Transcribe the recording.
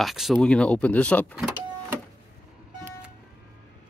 So we're gonna open this up.